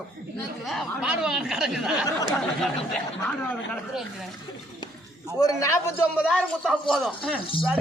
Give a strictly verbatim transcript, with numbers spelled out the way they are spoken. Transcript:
என்னதுடா, மாடு வாங்குற கடைக்குதா? ஒரு நாற்பத்தி ஒன்பதாயிரம் கொடுத்தா போதும். வேற.